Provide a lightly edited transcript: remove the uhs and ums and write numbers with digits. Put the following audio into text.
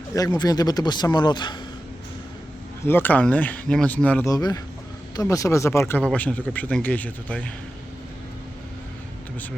Jak mówiłem, gdyby to był samolot lokalny, nie międzynarodowy, to bym sobie zaparkował właśnie tylko przy tym gate'cie tutaj. To by sobie.